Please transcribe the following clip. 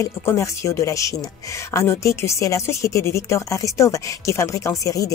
Commerciaux de la Chine. À noter que c'est la société de Victor Aristov qui fabrique en série des